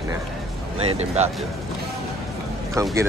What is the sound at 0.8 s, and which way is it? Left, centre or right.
Speech, right.